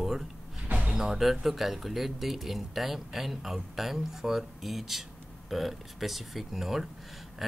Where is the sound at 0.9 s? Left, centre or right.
Centre.